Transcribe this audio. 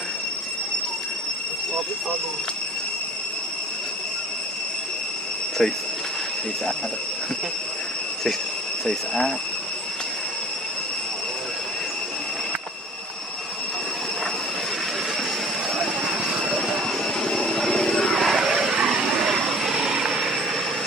ស្អីស្អាតស្អីស្អាត។